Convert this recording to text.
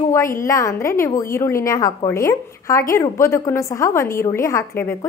ಹೂವು ಇಲ್ಲ ಅಂದರೆ ನೀವು ಈರುಳ್ಳಿನೇ ಹಾಕ್ಕೊಳ್ಳಿ. ಹಾಗೆ ರುಬ್ಬೋದಕ್ಕೂ ಸಹ ಒಂದು ಈರುಳ್ಳಿ ಹಾಕಲೇಬೇಕು.